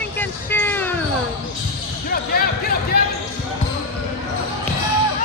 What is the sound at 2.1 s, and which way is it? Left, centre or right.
Basketball bounce, left.